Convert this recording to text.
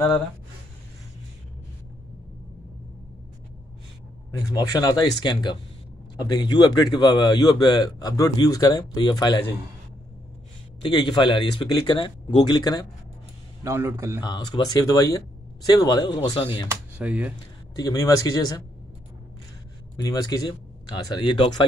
आ रहा है, ऑप्शन आता है स्कैन का। अब देखिए you update के बाद you upload views करें तो ये फाइल आ जाएगी। ठीक है, ये फाइल आ रही है, इस पर क्लिक करें, गो क्लिक करें, डाउनलोड कर लें। हाँ, उसके बाद सेव दबाइए, सेव दबा दें, उसका मसला नहीं है। सही है। ठीक है, मिनिमाइज कीजिए इसे, मिनिमाइज कीजिए। हाँ सर, ये डॉक फाइल।